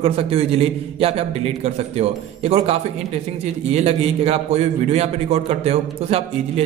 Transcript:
कर सकते हो इजीली या फिर आप डिलीट कर सकते हो। एक और काफ़ी इंटरेस्टिंग चीज़ ये लगी कि अगर आप कोई भी वीडियो यहाँ पे रिकॉर्ड करते हो तो उसे आप इजीली।